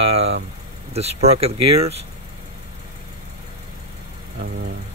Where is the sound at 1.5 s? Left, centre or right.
Right.